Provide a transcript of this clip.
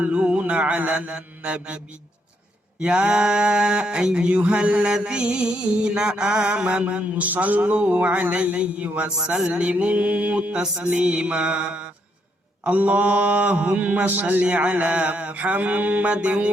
على النبي يا أيها الذين آمنوا صلوا عليه وسلموا تسليما. اللهم صل على محمد.